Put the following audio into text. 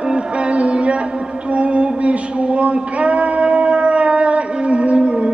فليأتوا بشركائهم.